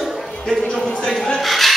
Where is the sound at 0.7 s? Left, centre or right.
Centre.